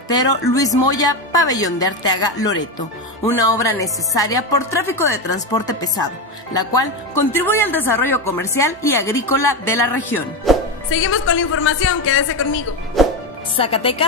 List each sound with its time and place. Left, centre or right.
0.1 s speech: centre
3.3 s speech: centre
10.9 s a woman's voice: left
13.0 s music: centre
13.6 s speech: centre